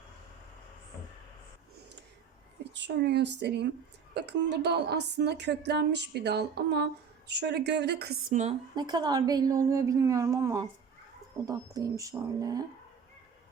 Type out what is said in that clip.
Evet, şöyle göstereyim. Bakın bu dal aslında köklenmiş bir dal ama şöyle gövde kısmı ne kadar belli oluyor bilmiyorum ama odaklayayım şöyle.